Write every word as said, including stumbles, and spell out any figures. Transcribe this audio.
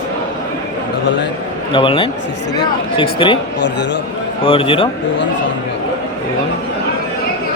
Double nine Double nine six three six three four zero four zero two one seven five. Two one.